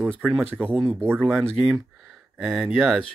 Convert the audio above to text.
So it's pretty much like a whole new Borderlands game. And yeah, it's